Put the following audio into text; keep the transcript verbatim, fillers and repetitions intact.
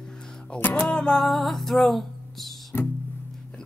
Warm our throats.